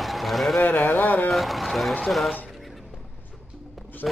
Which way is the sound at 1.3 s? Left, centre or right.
Centre.